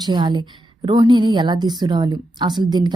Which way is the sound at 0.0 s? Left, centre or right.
Centre.